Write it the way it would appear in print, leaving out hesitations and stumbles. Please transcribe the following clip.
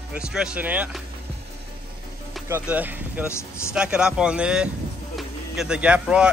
We're stressing out. Got to stack it up on there, get the gap right.